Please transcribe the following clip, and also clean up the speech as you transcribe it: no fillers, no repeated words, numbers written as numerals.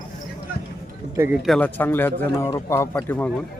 गिट्ट्या गिट्ट्याला चांगल्या आहेत जनावर. पहा पाठीमागून.